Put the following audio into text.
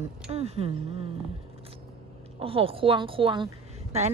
โอ้โห ควงควงไหน